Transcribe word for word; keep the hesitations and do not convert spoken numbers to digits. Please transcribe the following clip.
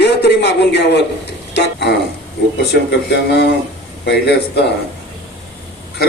वेळ तरी मागून घ्यावं. हां, उपोषणकर्त्यांना पाहिले असता. खरं.